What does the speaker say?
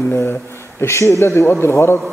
الشيء الذي يؤدي الغرض.